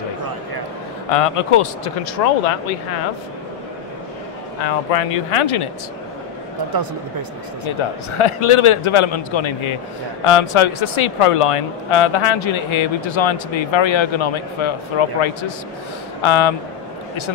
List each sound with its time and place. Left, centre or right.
1.1 s speech: left
2.2 s speech: left
4.9 s speech: left
6.7 s speech: right
8.2 s speech: left